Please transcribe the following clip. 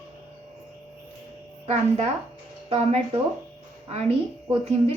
कांदा, टोमॅटो आणि कोथिंबीर.